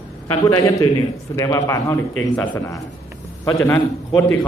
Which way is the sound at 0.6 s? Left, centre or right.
Centre.